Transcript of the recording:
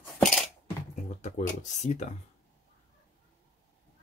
Вот такое вот сито.